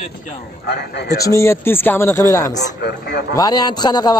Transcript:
3700 kamini qilib beramiz. Varianti qanaqa?